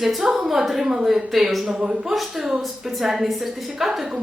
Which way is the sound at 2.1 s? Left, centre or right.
Centre.